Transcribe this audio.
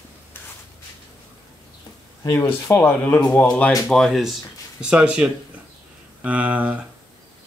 He was followed a little while later by his associate,